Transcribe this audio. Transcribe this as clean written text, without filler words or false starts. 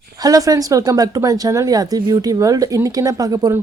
Hello friends, welcome back to my channel Yathi beauty world. இன்றைக்கி என்ன பார்க்க போகிறோன்னு